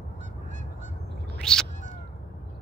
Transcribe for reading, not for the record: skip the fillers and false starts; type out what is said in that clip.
(no speech)